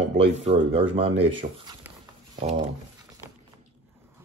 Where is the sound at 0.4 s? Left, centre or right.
Centre.